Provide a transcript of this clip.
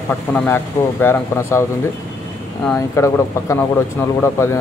పట్టుకున్న మేకకు బేరం కొనసాగుతుంది. ఇక్కడ కూడా పక్కన కూడా వచ్చిన వాళ్ళు కూడా.